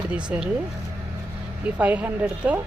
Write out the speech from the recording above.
తీశారు. ఈ 500తో.